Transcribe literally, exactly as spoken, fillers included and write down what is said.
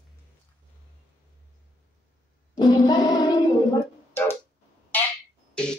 L.